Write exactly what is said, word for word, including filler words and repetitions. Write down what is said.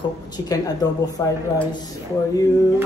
Cook chicken adobo fried rice for you.